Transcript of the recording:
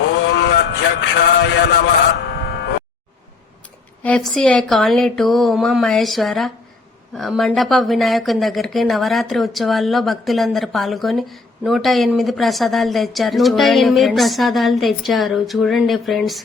ఓం అధ్యక్షాయ నమః. FCI colony 2 Umamaheshwara మండప వినాయకుని దగ్గరికి నవరాత్రి ఉత్సవాల్లో భక్తులందరూ పాల్గొని 108 ప్రసాదాలు తెచ్చారు. 108 ప్రసాదాలు తెచ్చారు చూడండి ఫ్రెండ్స్.